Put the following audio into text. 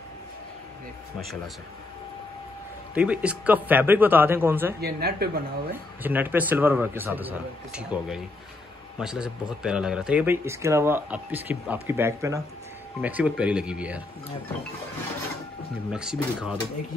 माशाल्लाह से। तो ये भाई इसका फैब्रिक बता दें कौन सा है? ये नेट पे बना हुआ है। अच्छा, नेट पे सिल्वर वर्क के साथ है सारा। ठीक हो गया जी, माशाल्लाह से बहुत प्यारा लग रहा था। ये भाई इसके अलावा आप इसकी आपकी बैक पे ना ये मैक्सी बहुत प्यारी लगी हुई है यार, ये मैक्सी भी दिखा दो।